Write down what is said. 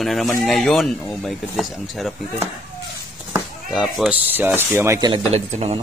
Na naman ngayon. Oh my goodness, ang sarap nito. Tapos, si Kuya Michael nagdala dito ng ano.